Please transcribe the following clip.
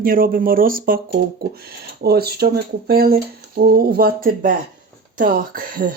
Робимо розпаковку. Ось що ми купили у АТБ. Так.